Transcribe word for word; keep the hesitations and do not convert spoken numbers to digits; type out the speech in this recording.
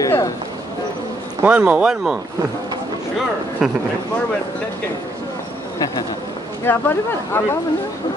One more, one more. Sure. There's more where that came from. Ya, apa dia, apa benda?